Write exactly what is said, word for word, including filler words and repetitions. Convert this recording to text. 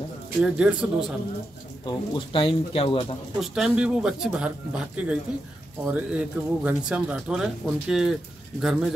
ये डेढ़ से दो साल। तो उस टाइम क्या हुआ था? उस टाइम भी वो बच्ची बाहर भाग के गई थी और एक वो घनश्याम राठौर है, उनके घर में।